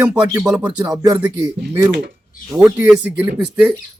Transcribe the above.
Party బలపరిచిన అభ్యర్థికి మీరు ఓటు వేసి గెలిపిస్తే.